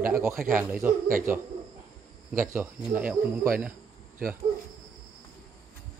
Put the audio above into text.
Đã có khách hàng lấy rồi, gạch rồi. Gạch rồi nên là em không muốn quay nữa. Chưa.